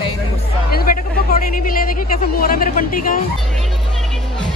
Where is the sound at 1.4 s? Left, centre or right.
Left.